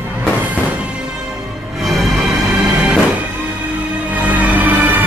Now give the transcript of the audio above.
(no speech)